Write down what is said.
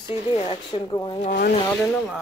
See the action going on out in the lot.